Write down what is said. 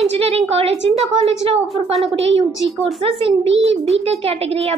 Engineering college. இந்த காலேஜில் offer பண்ணக்கூடிய UG courses in BE BTech category.